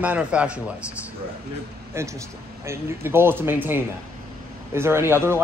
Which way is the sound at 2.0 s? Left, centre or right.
Centre.